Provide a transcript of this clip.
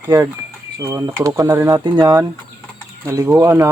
Backyard. So naturukan na rin natin yan. Naliguan na.